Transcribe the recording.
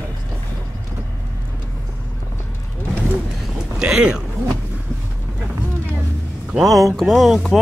Damn. Come on, come on, come